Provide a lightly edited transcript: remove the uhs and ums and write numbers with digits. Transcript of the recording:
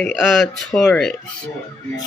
Taurus.